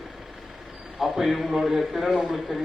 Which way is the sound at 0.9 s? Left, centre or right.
Centre.